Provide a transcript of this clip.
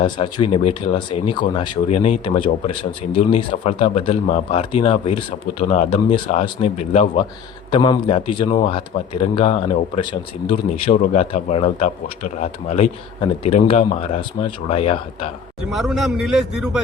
સાચવીને બેઠેલા સૈનિકોના શૌર્યને તેમજ ઓપરેશન સિંદૂરની સફળતા બદલમાં ભારતીના વીર સપૂતોના અદમ્ય સાહસને બિરદાવવા તમામ જ્ઞાતિજનો હાથમાં તિરંગા અને ઓપરેશન સિંદૂરની શૌર્યગાથા વર્ણવતા પોસ્ટર હાથમાં લઈ અને તિરંગા મહારાસમાં જોડાયા હતા. મારું નામ નિલેશ ધીરુભાઈ.